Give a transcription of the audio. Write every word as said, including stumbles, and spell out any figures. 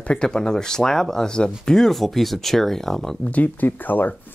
Picked up another slab. Uh, this is a beautiful piece of cherry, um, a deep, deep color.